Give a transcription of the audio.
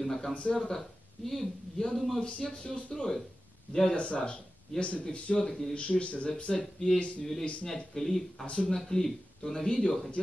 На концертах. И я думаю, всех все устроит. Дядя Саша, если ты все-таки решишься записать песню или снять клип, особенно клип, то на видео хотел.